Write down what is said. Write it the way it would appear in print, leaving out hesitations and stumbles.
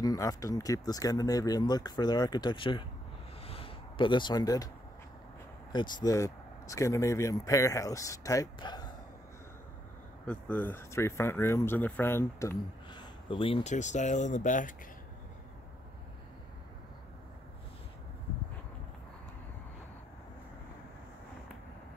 Didn't often keep the Scandinavian look for their architecture, but this one did. It's the Scandinavian pear house type, with the three front rooms in the front and the lean-to style in the back.